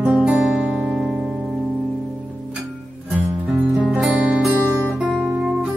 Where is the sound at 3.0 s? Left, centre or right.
Right.